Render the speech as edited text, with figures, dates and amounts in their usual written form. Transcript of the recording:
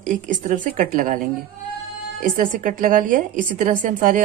एक इस तरफ से कट लगा लेंगे। इस तरह से कट लगा लिया है। इसी तरह से हम सारे।